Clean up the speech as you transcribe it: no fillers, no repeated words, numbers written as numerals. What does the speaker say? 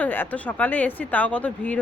এত সকালে এসেছি তাও কত ভিড়।